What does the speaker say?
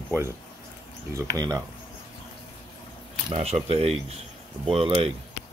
Poison. These are cleaned out. Smash up the eggs, the boiled egg.